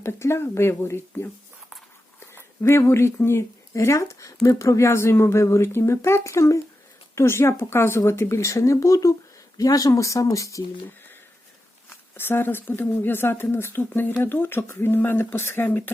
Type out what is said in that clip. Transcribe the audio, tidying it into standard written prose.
Петля виворітня. Виворітній ряд ми пров'язуємо виворітніми петлями, тож я показувати більше не буду, в'яжемо самостійно. Зараз будемо в'язати наступний рядочок, він у мене по схемі.